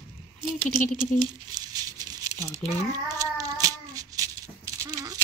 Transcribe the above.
Hey, kitty, kitty, kitty. Dogly.